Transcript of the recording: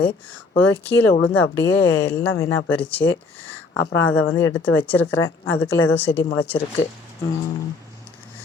ஒரு கீழே விழுந்து அப்படியே எல்லாம் வீணாக போயிடுச்சு. அப்புறம் அதை வந்து எடுத்து வச்சுருக்கிறேன். அதுக்குள்ளே ஏதோ செடி முளைச்சிருக்கு.